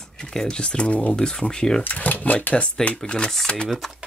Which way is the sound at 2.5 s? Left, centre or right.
Left.